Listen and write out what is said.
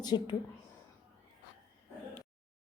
ഇട്ടു.